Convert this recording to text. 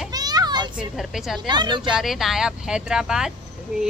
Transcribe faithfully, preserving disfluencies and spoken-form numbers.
और फिर घर पे जाते हैं। हम लोग जा रहे हैं नायाब हैदराबाद।